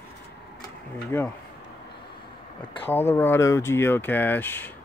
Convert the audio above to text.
There you go. A Colorado geocache.